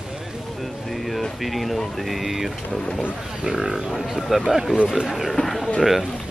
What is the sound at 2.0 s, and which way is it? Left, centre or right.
Speech, centre.